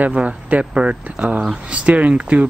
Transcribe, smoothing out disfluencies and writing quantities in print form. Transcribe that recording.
Have a tapered steering tube.